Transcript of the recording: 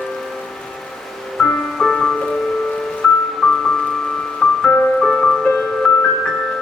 (no speech)